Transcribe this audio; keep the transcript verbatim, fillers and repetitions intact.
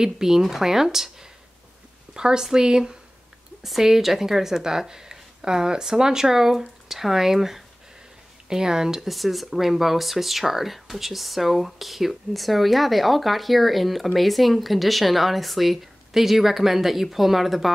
Bean plant, parsley, sage, I think I already said that, uh, cilantro, thyme, and this is rainbow Swiss chard, which is so cute. And so yeah, they all got here in amazing condition, honestly. They do recommend that you pull them out of the box.